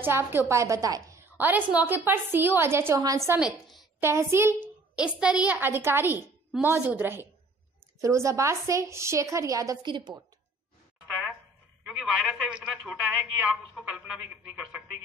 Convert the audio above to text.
बचाव के उपाय बताए और इस मौके पर सीओ अजय चौहान समेत तहसील स्तरीय अधिकारी मौजूद रहे। फिरोजाबाद से शेखर यादव की रिपोर्ट। है क्योंकि वायरस है इतना छोटा है कि आप उसको कल्पना भी नहीं कर सकते।